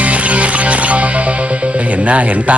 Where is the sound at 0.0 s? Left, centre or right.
Right.